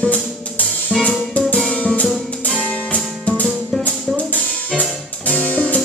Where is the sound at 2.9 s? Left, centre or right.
Left.